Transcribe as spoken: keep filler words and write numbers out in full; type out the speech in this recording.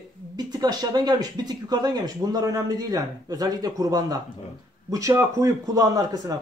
Bir tık aşağıdan gelmiş, bir tık yukarıdan gelmiş. Bunlar önemli değil yani. Özellikle kurbanda. Evet. Bıçağı koyup kulağın arkasına.